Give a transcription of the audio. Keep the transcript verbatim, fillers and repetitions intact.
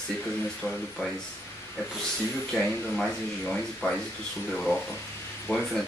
Secas na história do país. É possível que ainda mais regiões e países do sul da Europa vão enfrentar.